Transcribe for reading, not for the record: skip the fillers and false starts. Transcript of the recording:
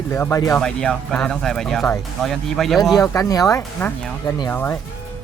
เหลือใบเดียว ใบเดียวก็เลยต้องใส่ใบเดียว ต้องใส่ รอยันทีใบเดียว เดียวกันเหนียวไว้นะ เหนียว กันเหนียวไว้